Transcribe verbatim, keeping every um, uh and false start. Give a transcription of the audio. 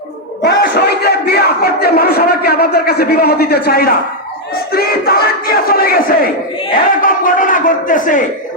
বয়স হইতে বিয়ে করতে মানুষ আমাকে আমাদের কাছে বিবাহ দিতে চায় না, স্ত্রী তালাক দিয়ে চলে গেছে, এরকম ঘটনা ঘটতেছে।